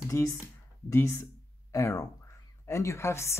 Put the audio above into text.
this arrow. And you have